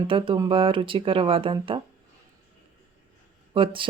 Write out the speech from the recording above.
ತುಂಬ ರುಚಿಕರವಾದಂಥ.